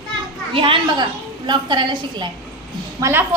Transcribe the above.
विहान बघा, ब्लॉग करायला शिकलाय. मला.